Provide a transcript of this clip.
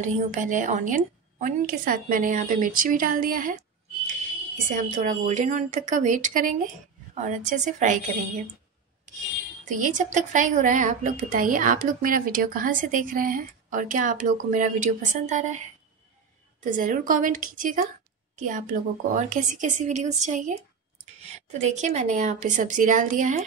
रही हूँ पहले ऑनियन। ऑनियन के साथ मैंने यहाँ पे मिर्ची भी डाल दिया है। इसे हम थोड़ा गोल्डन होने तक का वेट करेंगे और अच्छे से फ्राई करेंगे। तो ये जब तक फ्राई हो रहा है, आप लोग बताइए आप लोग मेरा वीडियो कहाँ से देख रहे हैं और क्या आप लोगों को मेरा वीडियो पसंद आ रहा है, तो ज़रूर कमेंट कीजिएगा कि आप लोगों को और कैसी कैसी वीडियोस चाहिए। तो देखिए मैंने यहाँ पे सब्ज़ी डाल दिया है।